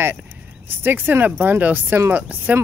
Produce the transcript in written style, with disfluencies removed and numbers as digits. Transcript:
Sticks in a bundle.